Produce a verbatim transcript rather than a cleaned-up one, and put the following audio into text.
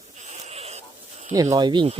นี่รอยวิ่ง